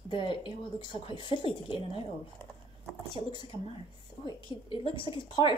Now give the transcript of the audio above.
Oh, it looks like quite fiddly to get in and out of. See, it looks like a mouth. Oh, it looks like it's part